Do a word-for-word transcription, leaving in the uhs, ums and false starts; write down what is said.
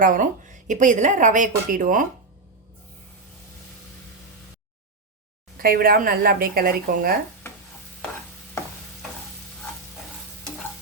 வரும். இப்போ இதில் ரவையை கொட்டிடுவோம். கைவிடாமல் நல்லா அப்படியே கிளறிக்கோங்க.